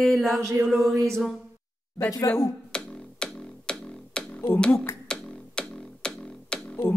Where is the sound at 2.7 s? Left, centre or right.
Centre.